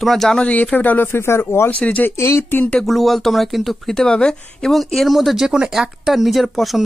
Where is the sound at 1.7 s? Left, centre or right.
Left.